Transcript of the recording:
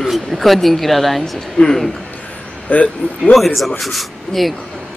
Recording irarangira. Yego. Mwohereza amashusho? Yego.